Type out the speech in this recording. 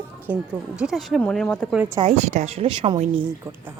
কিন্তু যেটা আসলে মনের মতো করে চাই সেটা আসলে সময় নিয়েই করতে হয়।